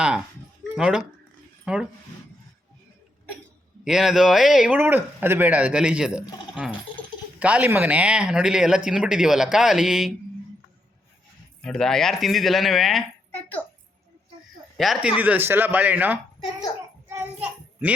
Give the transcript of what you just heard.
ಹಾಂ, ನೋಡು ನೋಡು, ಏನದು? ಏಯ್ ಬಿಡು ಬಿಡು, ಅದು ಬೇಡ, ಅದು ಗಲೀಜದು. ಹಾಂ, ಖಾಲಿ ಮಗನೇ, ನೋಡಿಲಿ, ಎಲ್ಲ ತಿಂದ್ಬಿಟ್ಟಿದೀವಲ್ಲ, ಖಾಲಿ. ನೋಡ್ದಾ? ಯಾರು ತಿಂದಿದ್ದೆಲ್ಲ ನೀವೇ? ಯಾರು ತಿಂದಿದ್ದು ಅಷ್ಟೆಲ್ಲ ಬಾಳೆಹಣ್ಣು?